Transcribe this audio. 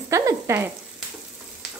लगता है।